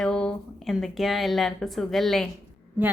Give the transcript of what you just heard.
Hello, എന്തൊക്കെയാ, എല്ലാവർക്കും സുഖമല്ലേ?